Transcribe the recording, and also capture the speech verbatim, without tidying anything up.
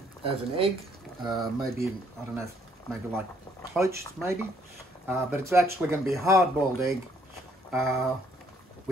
As an egg, uh, maybe, I don't know, maybe like poached maybe, uh, but it's actually gonna be a hard-boiled egg uh,